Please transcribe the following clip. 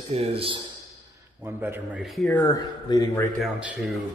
Is one bedroom right here, leading right down to